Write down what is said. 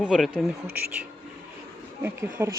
Говорити не хочуть. Який хороший.